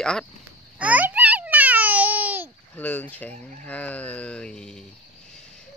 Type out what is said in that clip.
អត់ភ្លើងឆេងហើយ។